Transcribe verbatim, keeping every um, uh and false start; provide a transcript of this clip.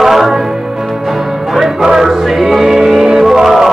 When Percy was.